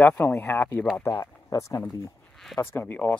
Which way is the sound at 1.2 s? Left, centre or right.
Left.